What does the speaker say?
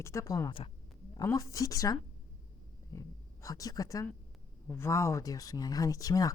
Kitap olmadı. Ama fikren hakikaten wow diyorsun yani. Hani kimin